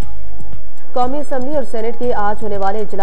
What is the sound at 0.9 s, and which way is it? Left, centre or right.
A woman's voice, left.